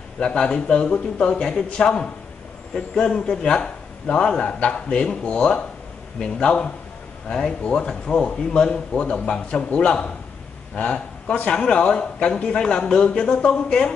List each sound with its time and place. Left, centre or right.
0.2 s a man's voice: centre